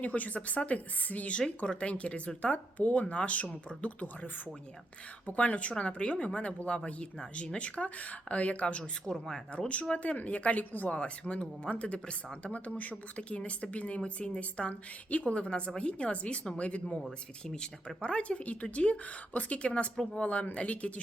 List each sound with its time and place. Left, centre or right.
0.0 s speech: left
1.4 s speech: left
1.9 s speech: left
8.8 s speech: centre
9.5 s speech: left
10.9 s speech: left
17.1 s speech: centre; by 21.0 s left